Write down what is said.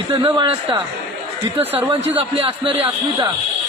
न बाळगता तिथं सर्वांचीच आपली असणारी अस्मिता.